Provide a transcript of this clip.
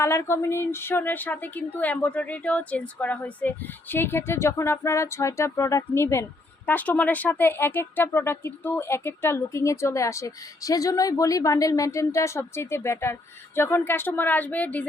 Colour কম্বিনেশনের সাথে কিন্তু এমব্রয়ডারিটাও চেঞ্জ করা হয়েছে। সেই ক্ষেত্রে যখন আপনারা 6টা প্রোডাক্ট নেবেন, কাস্টমারের সাথে এক একটা প্রোডাক্ট কিন্তু এক একটা লুকিংয়ে চলে আসে। সেজন্যই বলি বান্ডেল মেনটেনটা সবচেয়ে বেটার। যখন কাস্টমার আসবে।